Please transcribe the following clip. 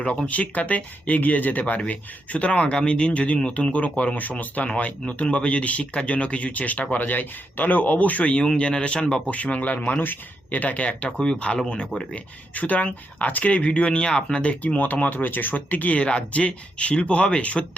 রকম শিক্ষাতে এগিয়ে যেতে পারবে। সুতরাং আগামী দিন যদি নতুন কোনো কর্মসংস্থান হয়, নতুনভাবে যদি শিক্ষার জন্য কিছু চেষ্টা করা যায়, তাহলে অবশ্যই ইয়ং জেনারেশন বা পশ্চিমবাংলার মানুষ এটাকে একটা খুবই ভালো মনে করবে। সুতরাং আজকের এই ভিডিও নিয়ে আপনাদের কি মতামত রয়েছে? সত্যি কি এ রাজ্যে শিল্প হবে? সত্যি?